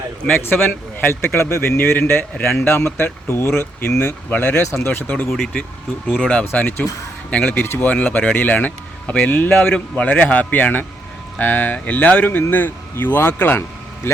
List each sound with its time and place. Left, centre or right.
0.3 s speech: left
4.0 s speech: left
4.5 s speech: left
5.3 s speech: centre; by 14.1 s left